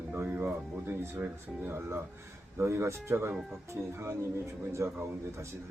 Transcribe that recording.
너희와 모든 이스라엘 백성들이 알라. 너희가 십자가에 못 박힌 하나님이 죽은 자 가운데 다시.